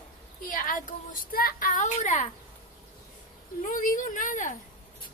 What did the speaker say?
Y a como está ahora, no digo nada.